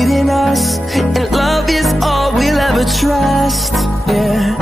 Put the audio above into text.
Us, and love is all we'll ever trust. Yeah.